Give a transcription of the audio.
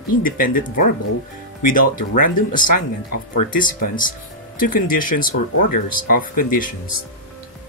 Independent variable without the random assignment of participants to conditions or orders of conditions.